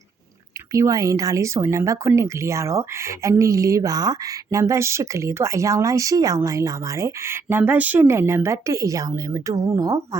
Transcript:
ပြီးသွားရင်ဒါလေးဆိုရင်နံပါတ်9ကလေးကတော့အနီလေးပါ။နံပါတ်8ကလေးသူကအရောင်လိုင်း8ရောင်လိုင်းလာပါတယ်။နံပါတ်8နဲ့နံပါတ်1အရောင်နဲ့မတူဘူးနော်။